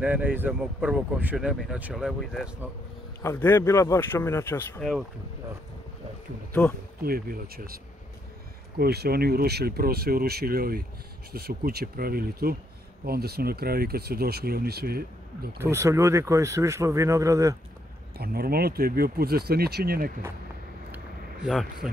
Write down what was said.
Ne, iza mog prvog komšiju nema, inače levo i desno. A gde je bila Baščomina česma? Evo tu, evo tu. Tu je bila česma. Koju su oni urušili, prvo su urušili ovi što su kuće pravili tu, pa onda su na kraju kad su došli, oni su je do kraja. Tu su ljudi koji su išli u vinograde. Pa normalno, to je bio put za staničenje nekada. Da.